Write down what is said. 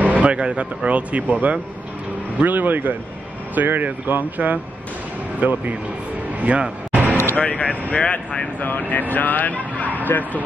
Alright guys, I got the Earl Tea Boba. Really, really good. So here it is, Gongcha, Philippines. Yum. Alright you guys, we're at Time Zone and John just